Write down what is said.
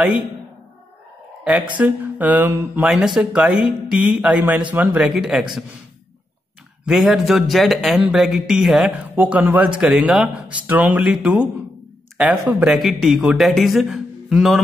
I x minus chi T I minus 1 bracket x, where जो Z N bracket T है वो converge करेगा strongly to F bracket T को, that is.